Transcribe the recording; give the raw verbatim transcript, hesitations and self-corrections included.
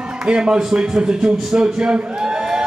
E M O Sweets, Mister George Sturgio.